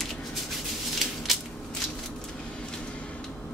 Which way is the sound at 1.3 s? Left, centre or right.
Centre.